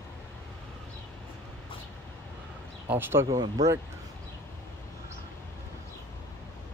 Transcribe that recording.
All stucco and brick.